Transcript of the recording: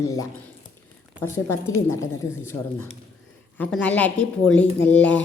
ഇല്ല, കുറച്ച് പത്തിരി നട്ടിട്ട് ചോറുന്ന. അപ്പം നല്ല അടിപൊളി നല്ല.